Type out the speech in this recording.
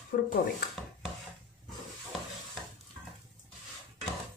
ಹುರ್ಕೋಬೇಕು.